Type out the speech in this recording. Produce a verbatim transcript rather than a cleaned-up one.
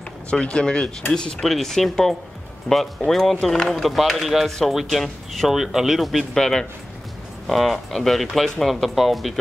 So you can reach. This is pretty simple, but we want to remove the battery, guys, so we can show you a little bit better uh, the replacement of the bulb, because